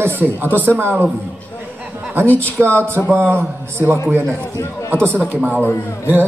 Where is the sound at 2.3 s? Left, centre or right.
Right.